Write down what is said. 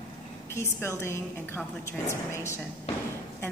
Peace building and conflict transformation. And